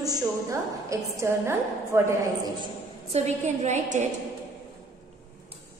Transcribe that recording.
To show the external fertilization. So we can write it.